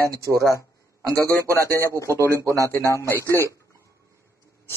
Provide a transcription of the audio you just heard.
Itsura. Ang gagawin po natin yan, puputulin po natin ng maikli.